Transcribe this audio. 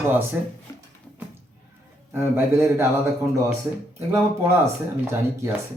আছে, বাইবেলের এটা আলাদা খণ্ড আছে, এগুলো আমার পড়া আছে, আমি জানি কি আছে।